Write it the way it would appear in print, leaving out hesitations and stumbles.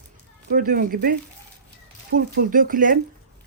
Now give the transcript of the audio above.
Gördüğün gibi pul pul dökülen.